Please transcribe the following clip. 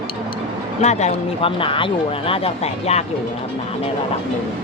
น่าจะมีความหนาอยู่นะน่าจะแตกยากอยู่นะครับหนาในระดับหนึ่ง